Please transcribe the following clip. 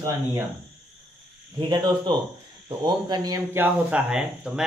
का नियम, ठीक है दोस्तों। तो ओम का नियम क्या होता है, तो मैं